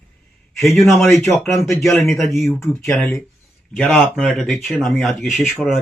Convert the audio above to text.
সেই জন্য আমার এই চক্রান্তের জালে নেতাজি ইউটিউব চ্যানেলে যারা আপনারা এটা দেখছেন, আমি আজকে শেষ করার।